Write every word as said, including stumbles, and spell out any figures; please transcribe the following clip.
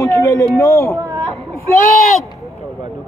Ki rele non. Fleck!